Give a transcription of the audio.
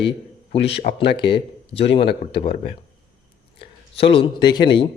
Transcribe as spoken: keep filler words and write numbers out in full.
Police আপনাকে জরিমানা করতে পারবে। চলুন দেখে নিই।